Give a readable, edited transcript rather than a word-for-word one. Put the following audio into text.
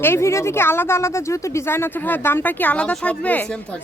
এই ভিডিও থেকে আলাদা আলাদা যেহেতু ডিজাইন আছে ভাই, দামটা কি আলাদা থাকবে? সেম থাকবে।